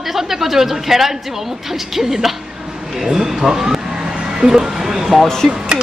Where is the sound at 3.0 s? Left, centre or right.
Centre.